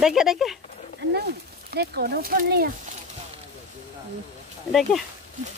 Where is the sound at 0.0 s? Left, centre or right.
Centre.